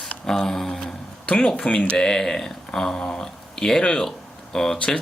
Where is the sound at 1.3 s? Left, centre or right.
Centre.